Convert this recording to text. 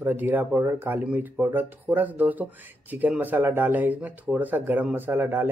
थोड़ा जीरा पाउडर, काली मिर्च पाउडर, थोड़ा सा दोस्तों चिकन मसाला डालें इसमें, थोड़ा सा गरम मसाला डालें।